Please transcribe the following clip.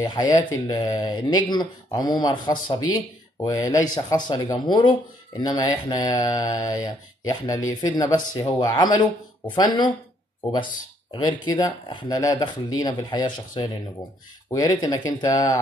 حياة النجم عموما خاصة بيه وليس خاصة لجمهوره، إنما إحنا اللي يفيدنا بس هو عمله وفنه وبس، غير كده إحنا لا دخل لينا بالحياة الشخصية للنجوم. ويا ريت انك انت.